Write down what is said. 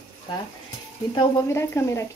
tá? Então, eu vou virar a câmera aqui.